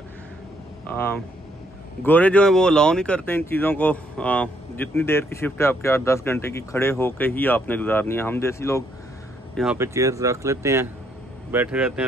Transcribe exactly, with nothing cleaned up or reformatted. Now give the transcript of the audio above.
आ, गोरे जो है वो अलाउ नहीं करते इन चीज़ों को। आ, जितनी देर की शिफ्ट है आपके आठ दस घंटे की, खड़े होके ही आपने गुजारनी है। हम देसी लोग यहाँ पे चेयर्स रख लेते हैं, बैठे रहते हैं।